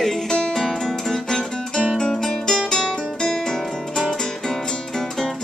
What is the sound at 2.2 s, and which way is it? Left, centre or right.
Music, centre.